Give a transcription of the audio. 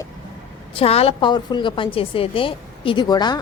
చాలా పవర్ఫుల్గా పనిచేసేదే ఇది కూడా.